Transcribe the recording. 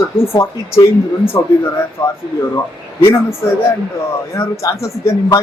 240 change runs ಹೊಟ್ಟಿದ್ದಾರೆ. So RCB ಅವರು ಏನ್ ಅನ್ನಿಸ್ತಾ ಇದೆ? ಅಂಡ್ ಏನಾದ್ರು ಚಾನ್ಸಸ್ ಇದೆಯಾ ನಿಮ್ಮ?